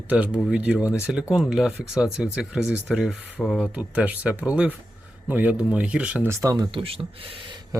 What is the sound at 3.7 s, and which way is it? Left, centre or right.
Speech, centre.